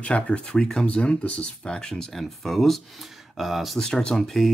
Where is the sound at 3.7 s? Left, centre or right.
Centre.